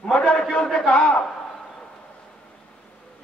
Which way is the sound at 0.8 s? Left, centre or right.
Left.